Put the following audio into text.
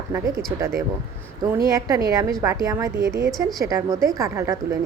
আপনাকে কিছুটা দেবো। তো উনি একটা নিরামিষ বাটি আমায় দিয়ে দিয়েছেন, সেটার মধ্যেই কাঁঠালটা তুলে।